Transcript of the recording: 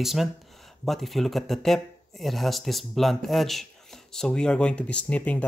But if you look at the tip, it has this blunt edge. So we are going to be snipping